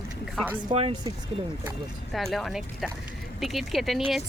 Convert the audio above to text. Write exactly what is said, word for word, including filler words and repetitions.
ঘাম। Six point six kilometre বলছে। তাহলে অনেকটা। টিকিট কেটে নিয়েছি।